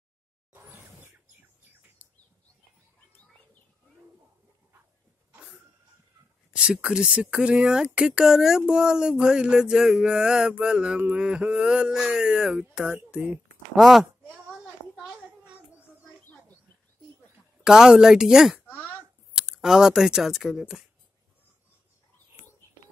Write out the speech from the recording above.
शुक्र शुक्र आँख करे बोल भइल जउआ बलम होले अउताती। हाँ। का हो लाइटिया? आवत ही चार्ज कर लेते।